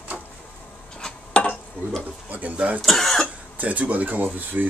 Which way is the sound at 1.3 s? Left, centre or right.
Left.